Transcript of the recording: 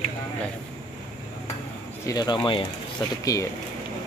Live. Mesti dah ramai ya. 1K.